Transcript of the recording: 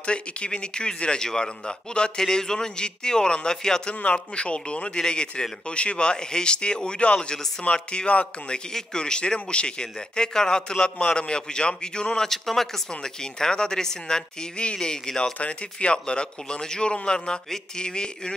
2200 lira civarında. Bu da televizyonun ciddi oranda fiyatının artmış olduğunu dile getirelim. Toshiba HD uydu alıcılı Smart TV hakkındaki ilk görüşlerim bu şekilde. Tekrar hatırlatmalarımı yapacağım. Videonun açıklama kısmındaki internet adresinden TV ile ilgili alternatif fiyatlara, kullanıcı yorumlarına ve TV ünite